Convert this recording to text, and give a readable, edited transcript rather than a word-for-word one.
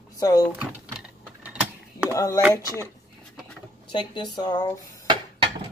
So you unlatch it, take this off.